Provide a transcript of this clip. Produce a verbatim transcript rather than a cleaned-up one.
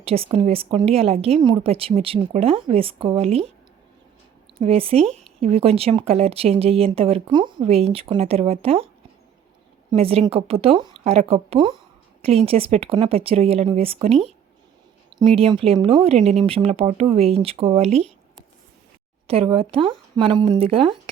చేసుకుని వేసుకోండి. అలాగే మూడు పచ్చిమిర్చిని కూడా వేసుకోవాలి. వేసి ఇవి కొంచెం కలర్ చేంజ్ అయ్యేంత వరకు వేయించుకున్న తర్వాత మెజరింగ్ కప్పుతో అరకప్పు క్లీన్ చేసి పెట్టుకున్న పచ్చి రొయ్యలను వేసుకొని మీడియం ఫ్లేమ్లో రెండు నిమిషంల పాటు వేయించుకోవాలి. తర్వాత మనం ముందుగా